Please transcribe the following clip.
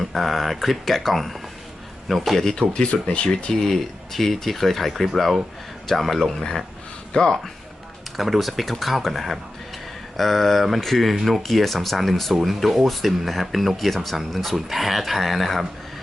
คลิปแกะกล่อง โนเกียที่ถูกที่สุดในชีวิตที่เคยถ่ายคลิปแล้วจะเอามาลงนะฮะ ก็ เรามาดูสเปคคร่าวๆกันนะครับ มันคือ Nokia 3310 Dual SIM นะฮะเป็น Nokia 3310 แท้ๆนะครับ